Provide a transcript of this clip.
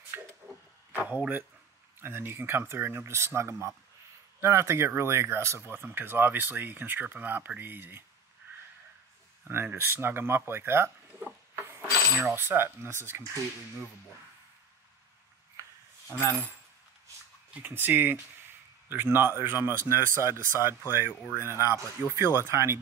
to hold it, and then you can come through and you'll just snug them up. You don't have to get really aggressive with them because obviously you can strip them out pretty easy. And then just snug them up like that, and you're all set. And this is completely movable. And then you can see there's almost no side-to-side play or in and out, but you'll feel a tiny